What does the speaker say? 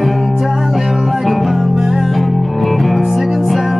Tired living like a madman. I'm sick and sad.